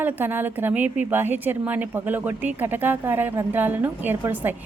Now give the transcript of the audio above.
కణాలు క్రమేపీ బాహ్య చర్మాన్ని పగులగొట్టి కటకాకార రంధ్రాలను ఏర్పరుస్తాయి.